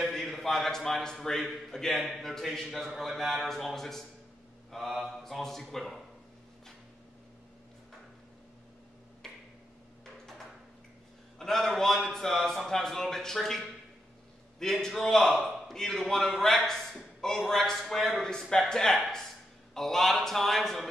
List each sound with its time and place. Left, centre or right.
0.1 s a man's voice: centre
4.6 s mantra: centre
5.0 s a man's voice: centre
10.0 s a sound: centre
11.3 s a man's voice: centre